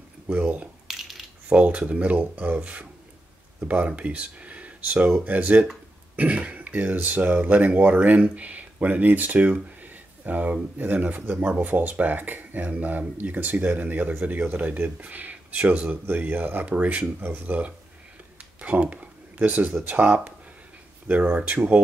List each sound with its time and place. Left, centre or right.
0.3 s speech: right
0.8 s a sound: centre
1.5 s speech: right
16.6 s speech: right
17.2 s speech: right
17.5 s speech: right
21.3 s speech: right